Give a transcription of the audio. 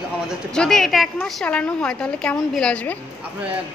আমাদের হচ্ছে যদি এটা এক মাস চালানো হয় তাহলে কেমন বিল আসবে? আপনার?